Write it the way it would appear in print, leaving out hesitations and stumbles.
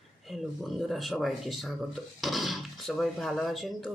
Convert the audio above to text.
Hello বন্ধুরা, সবাইকে স্বাগত। সবাই ভালো আছেন তো?